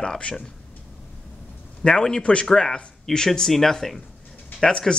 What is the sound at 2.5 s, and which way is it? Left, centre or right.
Speech, centre.